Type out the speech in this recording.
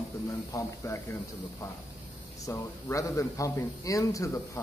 And then pumped back into the pump. So rather than pumping into the pump,